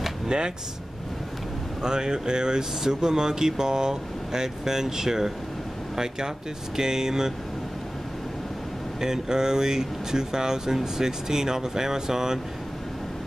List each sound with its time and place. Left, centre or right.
0.3 s speech: right
1.8 s speech: right
9.0 s speech: right